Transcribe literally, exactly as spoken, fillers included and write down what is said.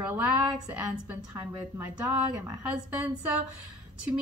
Relax and spend time with my dog and my husband. So to me,